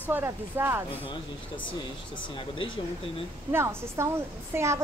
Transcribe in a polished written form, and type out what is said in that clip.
Foram avisados? Aham, a gente está ciente, está sem água desde ontem, né? Não, vocês estão sem água.